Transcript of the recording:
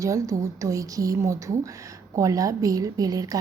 জল, দুধ, দই, ঘি, মধু, কলা, বেল, বেলের।